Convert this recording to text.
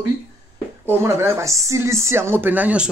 Omona mpena basilisi yango mpena nyonso.